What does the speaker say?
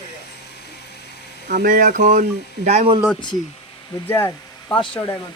আমি এখন ডায়মন্ড লচ্ছি, বুঝছেন? 500 ডায়মন্ড।